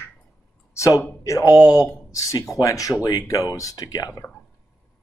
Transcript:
So it all sequentially goes together.